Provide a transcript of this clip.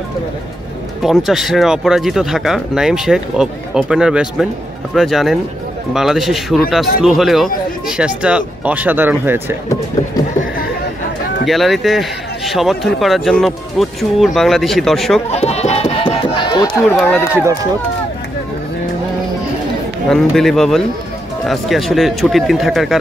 50 রানে অপরাজিত থাকা নাইম শেখ ওপেনার ব্যাটসম্যান। আপনারা জানেন বাংলাদেশের শুরুটা স্লো হলেও শেষটা অসাধারণ হয়েছে। গ্যালারিতে সমর্থন করার জন্য প্রচুর বাংলাদেশি দর্শক, প্রচুর বাংলাদেশি দর্শক, আনবিলিভেবল। আজকে আসলে ছুটির দিন থাকার কারণে।